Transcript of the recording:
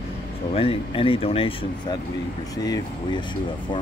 So any donations that we receive, we issue a form.